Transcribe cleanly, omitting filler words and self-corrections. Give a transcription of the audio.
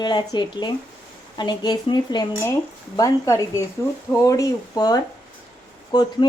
છે એટલે. અને ગેસની ફ્લેમને બંધ કરી દઈશું. થોડી ઉપર કોથમીર.